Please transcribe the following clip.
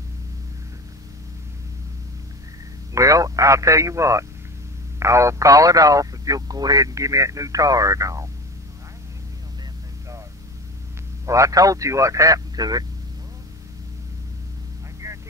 Well, I'll tell you what. I'll call it off if you'll go ahead and give me that new tire and all. I ain't giving you no damn new tire. Well, I told you what's happened to it. Well, I guarantee.